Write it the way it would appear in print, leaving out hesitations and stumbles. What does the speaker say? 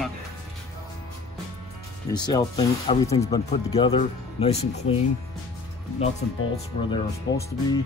You see how everything's been put together, nice and clean. Nuts and bolts where they're supposed to be.